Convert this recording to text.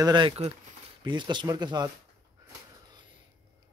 ज़रा एक piece customer के साथ।